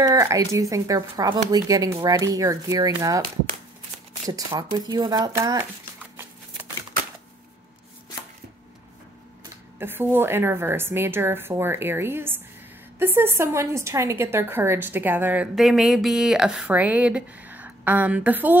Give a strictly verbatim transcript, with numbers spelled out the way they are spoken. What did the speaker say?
I do think they're probably getting ready or gearing up to talk with you about that. The Fool in reverse, major for Aries. This is someone who's trying to get their courage together. They may be afraid. Um, the Fool